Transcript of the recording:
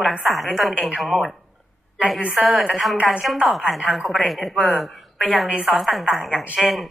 รักษาด้วยตนเองทั้งหมด และ User จะทำการเชื่อมต่อผ่านทาง Corporate Network ไปยัง Resource ต่างๆ อย่างเช่น